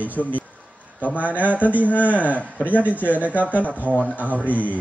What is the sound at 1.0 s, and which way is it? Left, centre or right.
A man's voice, left.